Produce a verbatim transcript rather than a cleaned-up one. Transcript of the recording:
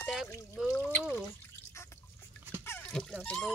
តែប៊ូដល់ប៊ូ។